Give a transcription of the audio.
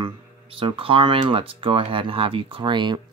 So Carmen, let's go ahead and have you claim.